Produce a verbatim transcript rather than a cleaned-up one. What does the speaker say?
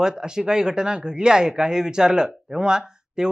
अशी काही घटना घडली आहे का हे विचारलं तेव्हा.